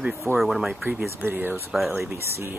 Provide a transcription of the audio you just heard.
Before one of my previous videos about LAVC,